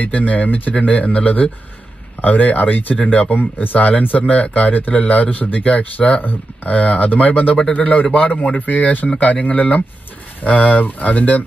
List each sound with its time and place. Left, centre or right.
0.0 s speech: left